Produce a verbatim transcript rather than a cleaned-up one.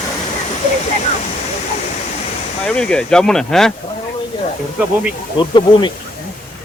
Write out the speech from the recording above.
ஆ, எப்படி இருக்கு ஜம்முன்னு? ஆ? சொர்க்க பூமி. சொர்க்க பூமி.